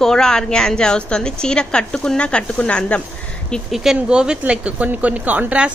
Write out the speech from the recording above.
కోరా organza వస్తుంది. చీర కట్టుకున్న కట్టుకున్న అందం. You can go with like కొన్ని కొన్ని కాంట్రాస్ట్.